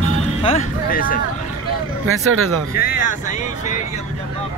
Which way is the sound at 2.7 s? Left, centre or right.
Left.